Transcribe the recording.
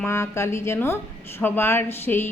মা কালী যেন সবার সেই।